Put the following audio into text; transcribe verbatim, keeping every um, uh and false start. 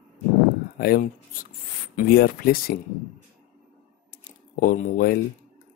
I am we are flashing our mobile.